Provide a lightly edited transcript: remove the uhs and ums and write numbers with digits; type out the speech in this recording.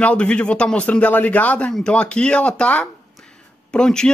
Final do vídeo eu vou estar mostrando ela ligada. Então aqui ela tá prontinha.